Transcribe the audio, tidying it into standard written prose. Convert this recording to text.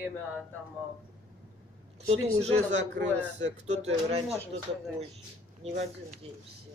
Там, Кто-то уже закрылся, кто-то раньше, кто-то позже. Не в один день все.